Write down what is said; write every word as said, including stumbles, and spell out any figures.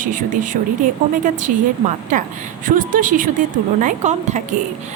শিশুদের শরীরে omega three এর মাত্রা সুস্থ শিশুদের তুলনায় কম থাকে।